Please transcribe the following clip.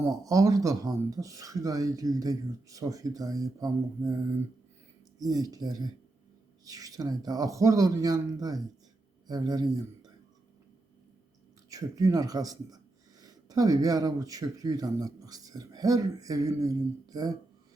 Ama Ardahan'da Sufi dayıgilde gördüm. Sofi dayı, Pamuk Nene'nin inekleri. İki üç taneydi. Ahor da onun yanındaydı. Evlerin yanındaydı. Çöplüğün arkasında. Tabii bir ara bu çöplüğü de anlatmak isterim. Her evin önünde.